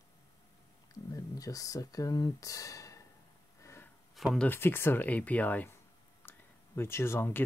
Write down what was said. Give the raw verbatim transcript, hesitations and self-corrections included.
Let me just a second. From the Fyxer A P I, which is on GitHub.